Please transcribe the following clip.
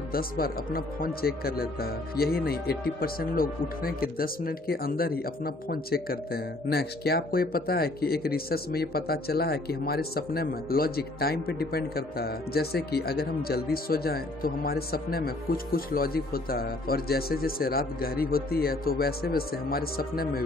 10 बार अपना phone check कर लेता है। यही नहीं, 80% लोग उठने के 10 मिनट के अंदर ही अपना फोन चेक करते हैं। नेक्स्ट, क्या आपको ये पता है कि एक रिसर्च में ये पता चला है कि हमारे सपने में लॉजिक टाइम पे डिपेंड करता है। जैसे कि अगर हम जल्दी सो जाएं तो हमारे सपने में कुछ कुछ लॉजिक होता है और जैसे जैसे रात गहरी होती है तो वैसे वैसे हमारे सपने में।